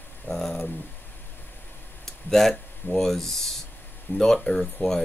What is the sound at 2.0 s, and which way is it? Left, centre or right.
Speech, centre.